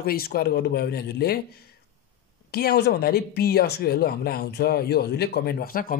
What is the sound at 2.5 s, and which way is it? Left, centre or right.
Speech, left.